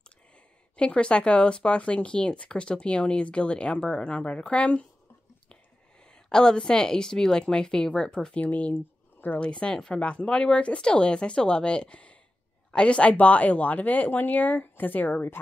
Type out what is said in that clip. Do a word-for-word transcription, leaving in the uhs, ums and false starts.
Pink Prosecco, Sparkling Quince, Crystal Peonies, Gilded Amber, and Ambretta Creme. I love the scent. It used to be like my favorite perfumey girly scent from Bath and Body Works. It still is. I still love it. I just, I bought a lot of it one year because they were repackaged.